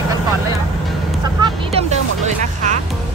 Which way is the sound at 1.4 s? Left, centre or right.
Centre.